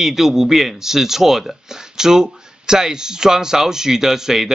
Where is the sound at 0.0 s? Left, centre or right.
Centre.